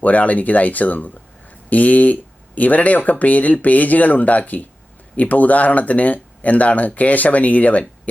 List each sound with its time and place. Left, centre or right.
0.0 s speech: left